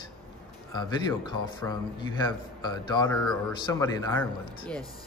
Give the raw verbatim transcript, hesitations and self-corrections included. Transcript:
A video call from, you have a daughter or somebody in Ireland. Yes.